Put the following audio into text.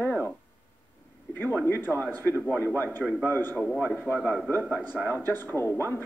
Now. If you want new tyres fitted while you wait during Bo's Hawaii Five-O birthday sale, just call 1.